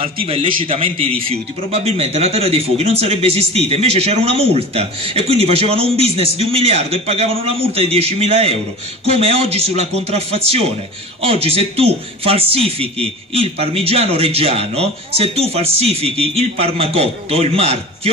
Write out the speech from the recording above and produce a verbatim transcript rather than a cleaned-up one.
Smaltiva illecitamente i rifiuti, probabilmente la Terra dei Fuochi non sarebbe esistita, invece c'era una multa e quindi facevano un business di un miliardo e pagavano la multa di diecimila euro, come oggi sulla contraffazione. Oggi se tu falsifichi il parmigiano reggiano, se tu falsifichi il parmacotto, il marchio,